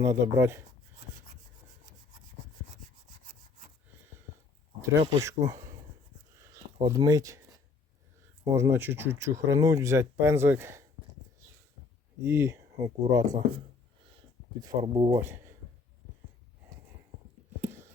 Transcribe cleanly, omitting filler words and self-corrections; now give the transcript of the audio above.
Надо брать тряпочку, одмить, можна чуть-чуть чухрануть, взять пензлик і акуратно підфарбувати.